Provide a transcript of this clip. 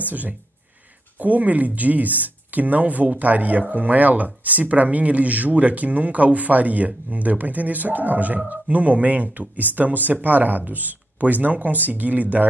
Gente? Como ele diz que não voltaria com ela, se para mim ele jura que nunca o faria? Não deu para entender isso aqui não, gente. No momento, estamos separados, pois não consegui lidar.